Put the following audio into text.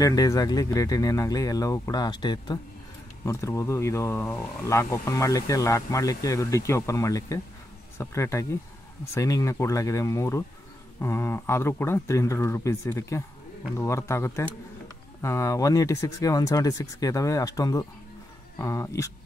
Days ಆಗಲಿ, great Indian ಆಗಲಿ, ಎಲ್ಲವೂ ಕೂಡ ಅಷ್ಟೇ ಇತ್ತು. ನೋಡ್ತಿರ್ಬೋದು, ಇದು ಲಾಕ್ ಓಪನ್ ಮಾಡಲಿಕ್ಕೆ, ಲಾಕ್ ಮಾಡಲಿಕ್ಕೆ, ಇದು ಡಿಕ್ಕಿ ಓಪನ್ ಮಾಡಲಿಕ್ಕೆ ಸಪ್ರೇಟಾಗಿ ಸೈನಿಂಗ್ನ ಕೊಡಲಾಗಿದೆ ಮೂರು. ಆದರೂ ಕೂಡ 300 ರುಪೀಸ್ ಇದಕ್ಕೆ ಒಂದು ವರ್ತ್ ಆಗುತ್ತೆ. 186ಗೆ 176ಗೆ ಇದ್ದಾವೆ ಅಷ್ಟೊಂದು. ಇಷ್ಟು.